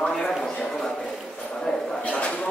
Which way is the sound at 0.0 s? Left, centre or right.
Centre.